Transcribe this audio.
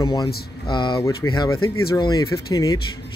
Ones, which we have. I think these are only 15 each.